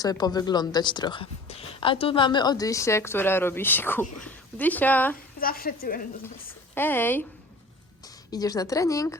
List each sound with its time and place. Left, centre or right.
0.0 s a woman's voice: centre
5.4 s speech: left
6.7 s a woman's voice: centre